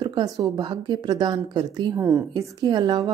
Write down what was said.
का सौभाग्य प्रदान करती हूँ। इसके अलावा।